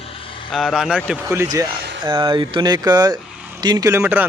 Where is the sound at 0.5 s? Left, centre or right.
Centre.